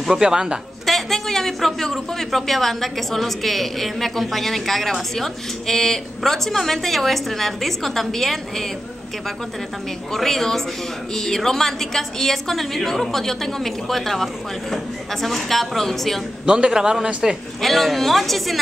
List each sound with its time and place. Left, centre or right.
0.0 s a man's voice: centre
0.8 s a man's voice: centre
10.1 s a man's voice: centre
16.4 s a man's voice: centre
17.6 s a man's voice: centre